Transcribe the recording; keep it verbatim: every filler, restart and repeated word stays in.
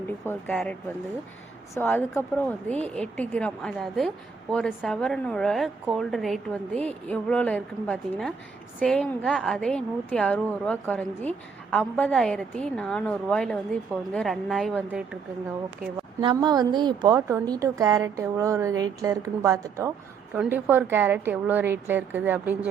Twenty four carat வந்து. So அதுக்கப்புறம் வந்து எட்டு கிராம், அதாவது ஒரு சவரனோட கோல்டு ரேட் வந்து எவ்வளோல இருக்குன்னு பார்த்தீங்கன்னா சேம்ங்க, அதே நூற்றி அறுபது ரூபா குறைஞ்சி ஐம்பதாயிரத்தி நானூறுரூவாயில் வந்து இப்போ வந்து ரன் ஆகி வந்துட்டு இருக்குங்க. ஓகேவா? நம்ம வந்து இப்போது twenty two carat எவ்வளோ ரேட்டில் இருக்குன்னு பார்த்துட்டோம். Twenty four carat எவ்வளோ ரேட்டில் இருக்குது அப்படின்னு.